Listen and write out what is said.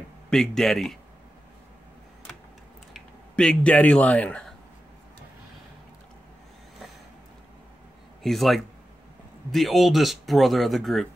Big Daddy. Big Daddy Lion. He's like the oldest brother of the group.